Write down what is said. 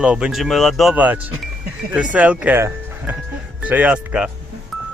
Będziemy ładować Teselkę. Przejażdżka.